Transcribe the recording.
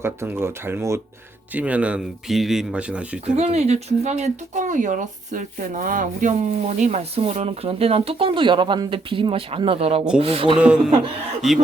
같은 거 잘못 찌면은 비린 맛이 날 수 있다. 그거는 이제 중간에 뚜껑을 열었을 때나 우리 어머니 말씀으로는 그런데 난 뚜껑도 열어봤는데 비린 맛이 안 나더라고. 그 부분은 이.